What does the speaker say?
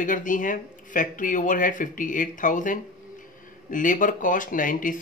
Figure दी है, factory overhead 58,000, labour cost 96।